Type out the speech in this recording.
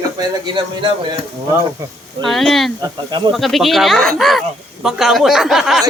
Pa naginam-inam, yan. Wow. Ano yan? Pangkamot. Makabigay na. Pangkamot.